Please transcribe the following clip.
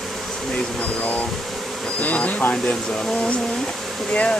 It's amazing how they're all got their hind ends up. Yeah.